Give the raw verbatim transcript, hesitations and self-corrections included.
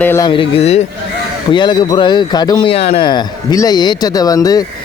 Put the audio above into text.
எல்லாம் இருக்குது. புயலுக்கு பிறகு கடுமையான விலை ஏற்றத்தை வந்து.